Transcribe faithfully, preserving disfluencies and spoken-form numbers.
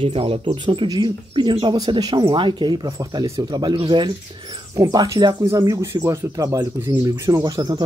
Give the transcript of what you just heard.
Gente tem aula todo santo dia, pedindo para você deixar um like aí para fortalecer o trabalho do velho, compartilhar com os amigos se gosta do trabalho, com os inimigos se não gosta tanto.